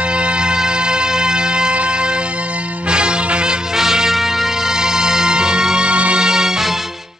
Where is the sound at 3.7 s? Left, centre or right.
Centre.